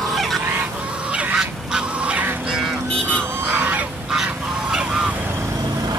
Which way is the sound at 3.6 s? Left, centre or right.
Right.